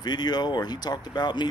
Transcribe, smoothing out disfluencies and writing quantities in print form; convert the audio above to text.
Video or he talked about me.